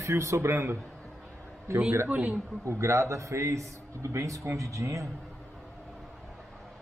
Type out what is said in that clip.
Fio sobrando. Que limpo, limpo. O Grada fez tudo bem escondidinho.